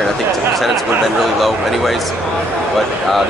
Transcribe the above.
And I think the attendance would have been really low anyways. But